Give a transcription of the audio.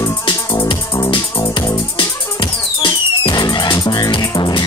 (no speech)